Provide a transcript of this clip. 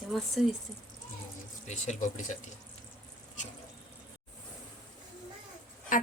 मस्त दिसते. स्पेशल बबडीसाठी.